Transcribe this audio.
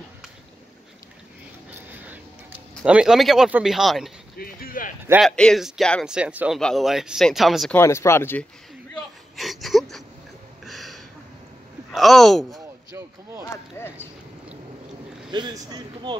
Let me get one from behind. Yeah, you do that. That is Gavin Sansone, by the way. St. Thomas Aquinas prodigy. Oh. Oh, Joe, come on. Hit it, Steve. Come on.